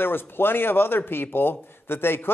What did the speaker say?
There was plenty of other people that they could.